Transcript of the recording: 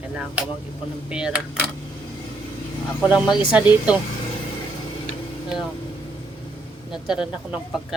Kailangan ko mag-ipon ng pera. Ako lang mag-isa dito. Ano, natira na ako ng pagkain.